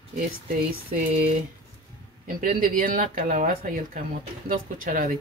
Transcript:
Y se emprende bien la calabaza y el camote. 2 cucharaditas.